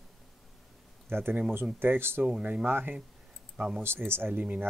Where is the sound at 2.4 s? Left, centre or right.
Right.